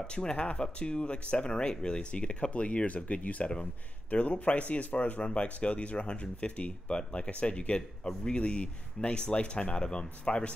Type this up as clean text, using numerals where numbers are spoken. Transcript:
2.5 up to like 7 or 8 really. So you get a couple of years of good use out of them. They're a little pricey as far as run bikes go. These are 150, but like I said, you get a really nice lifetime out of them. 5 or 6.